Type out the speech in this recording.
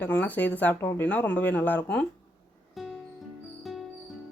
ஐட்டங்கள்லாம் செய்து சாப்பிட்டோம் அப்படின்னா ரொம்பவே நல்லாயிருக்கும்.